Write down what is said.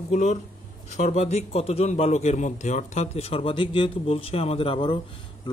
সর্বাধিক কতজন বালকের মধ্যে, অর্থাৎ সর্বাধিক যেহেতু বলছে আমাদের আবারও।